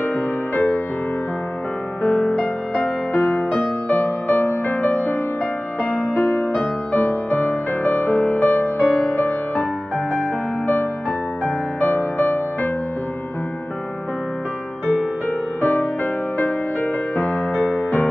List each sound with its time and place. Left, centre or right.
0.0 s music: left
2.0 s music: centre; by 8.7 s left
8.7 s music: left
11.8 s music: left
15.2 s music: left